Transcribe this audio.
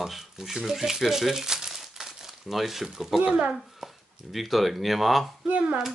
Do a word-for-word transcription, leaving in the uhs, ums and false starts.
Musimy przyspieszyć. No i szybko, pokaż. Nie mam. Wiktorek nie ma. Nie mam.